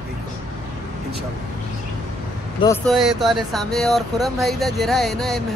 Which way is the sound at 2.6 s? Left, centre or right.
Centre.